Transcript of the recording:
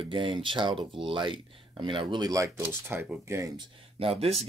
Game Child of Light. I mean, I really like those type of games. Now, this